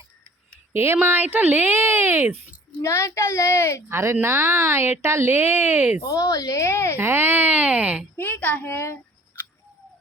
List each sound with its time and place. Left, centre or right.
0.7 s a woman's voice: right
2.8 s a child's voice: left
3.8 s a woman's voice: right
6.0 s a woman's voice: left
6.9 s speech: right
8.1 s a child's voice: left